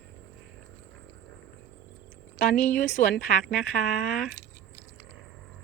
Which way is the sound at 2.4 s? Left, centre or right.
Centre.